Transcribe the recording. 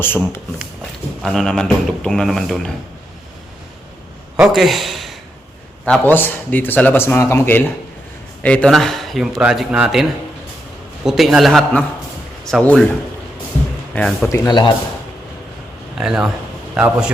Sumpot. Ano naman doon, dugtong na naman doon. Okay. Tapos, dito sa labas mga kamukil, ito na yung project natin. Puti na lahat, no? Sa wool. Ayan, puti na lahat. Ayan, oh. Tapos.